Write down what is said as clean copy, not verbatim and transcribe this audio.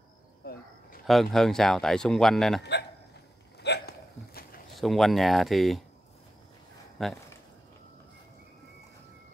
Hơn sào, tại xung quanh đây nè. Xung quanh nhà thì đấy.